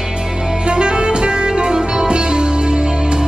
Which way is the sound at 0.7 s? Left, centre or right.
Right.